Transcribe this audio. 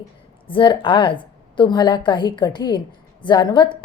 जर आज तुम्हाला काही कठीण जाणवत.